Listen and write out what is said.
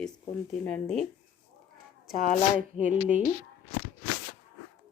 చేసుకొని తినండి, చాలా హెల్దీ.